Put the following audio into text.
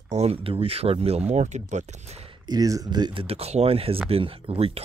On the Richard Mille market, but it is the decline has been retarded.